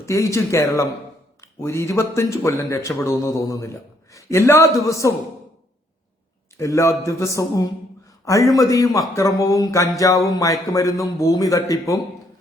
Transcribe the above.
പ്രത്യേകിച്ചും കേരളം ഒരു 25 കൊല്ലം രക്ഷപ്പെടുമെന്ന് തോന്നുന്നില്ല. എല്ലാ ദിവസവും അഴിമതിയും അക്രമവും കഞ്ചാവും മയക്കുമരുന്നും ഭൂമി തട്ടിപ്പും.